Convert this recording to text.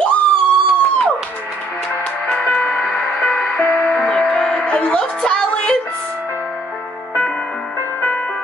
Oh my god, I love talent!